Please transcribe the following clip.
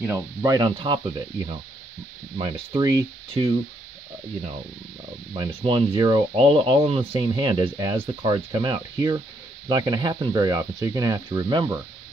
right on top of it, -3, 2, -1, 0, all in the same hand as the cards come out. Here, it's not going to happen very often, so you're going to have to remember.